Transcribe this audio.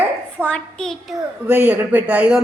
42. వెయ్యి అక్కడ పెట్టు. ఐదు.